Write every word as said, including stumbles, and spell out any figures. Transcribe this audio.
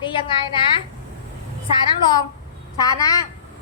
ดียังไงนะ ชานั่งลง ชานั่ง